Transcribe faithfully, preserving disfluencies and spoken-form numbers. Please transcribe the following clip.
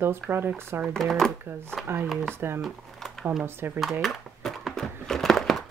Those products are there because I use them almost every day.